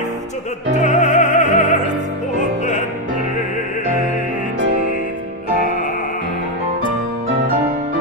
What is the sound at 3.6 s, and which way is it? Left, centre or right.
Music, left.